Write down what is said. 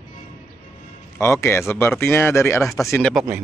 Oke, sepertinya dari arah stasiun Depok nih.